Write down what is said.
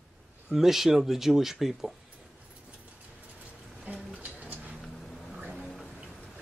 Mission of the Jewish people. And okay.